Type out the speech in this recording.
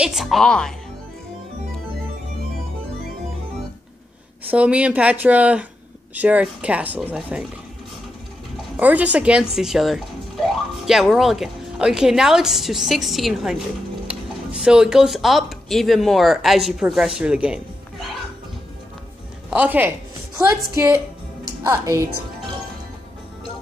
It's on! So me and Patra share castles, I think. Or we're just against each other. Yeah, we're all against. Okay, now it's to 1600. So it goes up even more as you progress through the game. Okay, let's get a 8.